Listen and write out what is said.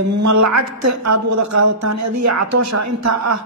Ma lacagta aad wada qaadataan adiga Catoosha intaa ah?